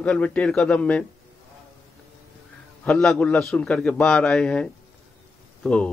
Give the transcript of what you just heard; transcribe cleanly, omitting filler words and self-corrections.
में टेर कदम में हल्ला गुल्ला सुन करके बाहर आए हैं तो।